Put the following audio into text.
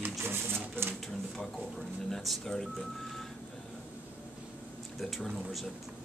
Jumping up, and we turned the puck over, and then that started the turnovers that